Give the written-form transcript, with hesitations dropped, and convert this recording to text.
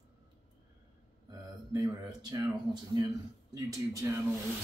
Name of the channel, once again, YouTube channel is